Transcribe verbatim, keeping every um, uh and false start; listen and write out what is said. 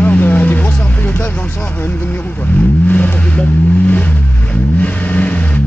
De, des grosses erreurs de pilotage dans le sens au niveau de mes roues, quoi.